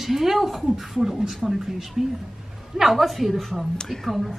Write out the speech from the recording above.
Is heel goed voor de ontspanning van je spieren. Nou, wat vind je ervan? Ik kan het.